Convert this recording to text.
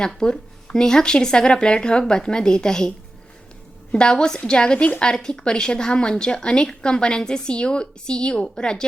नागपूर. नेहा क्षीरसागर आपल्याला ठळक बातम्या देत आहे. दावोस जागतिक आर्थिक परिषद हा मंच अनेक कंपन्यांचे CEO राज्य.